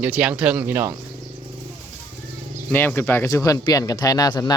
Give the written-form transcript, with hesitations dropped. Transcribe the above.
อยู่เถียงเทิงพี่น้อง แนมขึ้นไปก็ซุเพิ่นเปลี่ยนกันไถนาสำนา